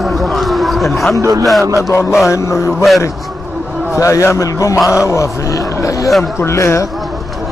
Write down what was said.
الحمد لله، ندعو الله أنه يبارك في أيام الجمعة وفي الأيام كلها.